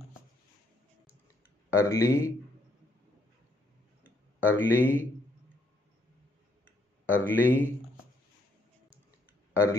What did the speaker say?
Early, early, early, early.